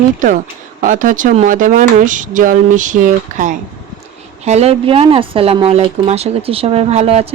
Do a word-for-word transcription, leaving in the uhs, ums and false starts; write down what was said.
তো, অথচ মদে মানুষ জল মিশিয়ে খায়। হ্যালো এভরিওয়ান, আসসালামু আলাইকুম। আশা করছি সবাই ভালো আছেন।